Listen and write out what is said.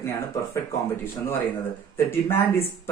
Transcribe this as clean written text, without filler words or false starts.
ാണ് perfect competition എന്ന് പറയുന്നത്. The demand is